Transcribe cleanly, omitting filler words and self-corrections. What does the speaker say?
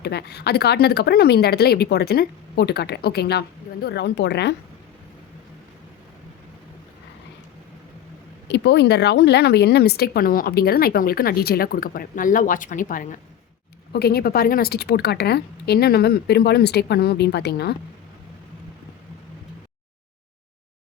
காட்டுவேன். அது காட்டினதுக்கப்புறம் நம்ம இந்த இடத்துல எப்படி போடுறதுன்னு போட்டு காட்டுறேன். ஓகேங்களா? இது வந்து ஒரு ரவுண்ட் போடுறேன். இப்போது இந்த ரவுண்டில் நம்ம என்ன மிஸ்டேக் பண்ணுவோம் அப்படிங்கிறத நான் இப்போ உங்களுக்கு நான் டீட்டெயிலாக கொடுக்க போகிறேன். நல்லா வாட்ச் பண்ணி பாருங்கள். ஓகேங்க, இப்போ பாருங்கள், நான் ஸ்டிச் போட்டு காட்டுறேன். என்ன நம்ம பெரும்பாலும் மிஸ்டேக் பண்ணுவோம் அப்படின்னு பார்த்தீங்கன்னா,